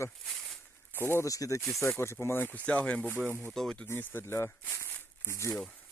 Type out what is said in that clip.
Колодочки такі, все, коротше, помаленьку стягуємо, бо будемо готові тут місце для бджіл.